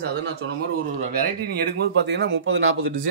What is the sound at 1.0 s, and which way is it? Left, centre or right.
Speech, right.